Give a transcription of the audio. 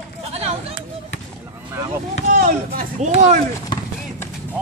Bukol! Bukol!